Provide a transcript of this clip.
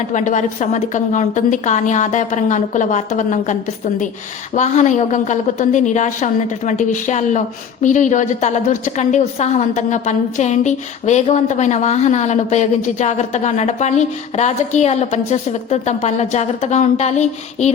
అటువంటి వారికి శ్రమ అధికంగా ఉంటుంది. కానీ ఆదాయపరంగా అనుకూల వాతావరణం కనిపిస్తుంది. వాహన యోగం కలుగుతుంది. నిరాశ ఉన్నటువంటి విషయాల్లో మీరు ఈరోజు తలదూర్చకండి. ఉత్సాహవంతంగా పనిచేయండి. వేగవంతమైన వాహనాలను ఉపయోగించి జాగ్రత్తగా నడపాలి. రాజకీయాల్లో పనిచేసే వ్యక్తులు తమ పనిలో జాగ్రత్తగా ఉండాలి. ఈ